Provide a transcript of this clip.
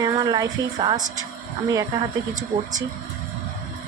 আমার লাইফেই ফার্স্ট আমি একা হাতে কিছু করছি।